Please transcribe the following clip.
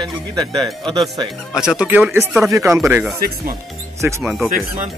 Other side. अच्छा, तो केवल इस तरफ ये काम करेगा? 6 month. 6 month, okay. 6 month.